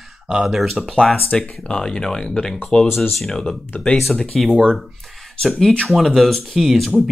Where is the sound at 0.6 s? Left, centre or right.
Centre.